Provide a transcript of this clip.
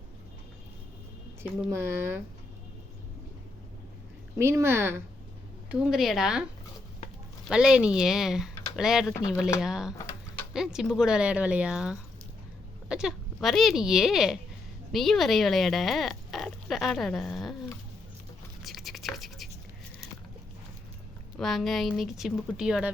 சிம்புமா, மீனுமா, தூங்குறியாடா? வரலையா நீயே விளையாடுறதுக்கு? நீ வரலையா? சிம்பு கூட விளையாட வரலையா? அச்சா, வரைய நீயே, நீயும் வரைய விளையாட. ஆடாடா, ஆடாடா. Sick sick sick sick sick. வாங்க, இன்னைக்கு சிம்பு குட்டியோட.